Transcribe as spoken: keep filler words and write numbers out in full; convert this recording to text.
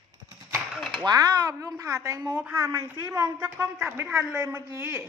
ว้าวพี่อุ้มผ่าแตงโมผ่าใหม่ซิมองจับกล้องจับไม่ทันเลยเมื่อกี้